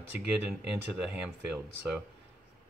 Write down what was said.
to get into the ham field. So.